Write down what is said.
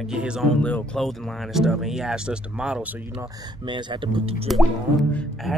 Get his own little clothing line and stuff, and he asked us to model, so you know, man's had to put the drip on. I had